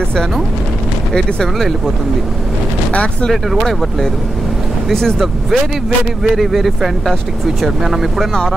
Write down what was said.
చేశాను, 87లో వెళ్ళిపోతుంది. యాక్సిలరేటర్ కూడా ఇవ్వట్లేదు. This is the very very very very fantastic feature. మనం ఎప్పుడైనా